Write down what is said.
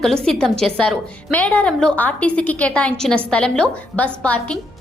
సిద్ధం చేశారు. మేడారంలో ఆర్టీసీకి కేటాయించిన స్థలంలో బస్ పార్కింగ్,